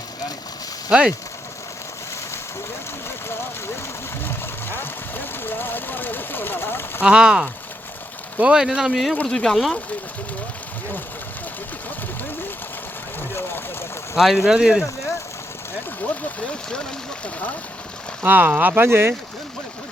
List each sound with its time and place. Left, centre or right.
0.9 s speech: centre
4.3 s vehicle: left
7.0 s speech: centre
14.2 s speech: centre
18.2 s speech: right